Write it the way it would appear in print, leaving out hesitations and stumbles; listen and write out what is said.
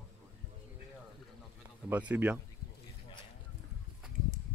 Bah, c'est bien.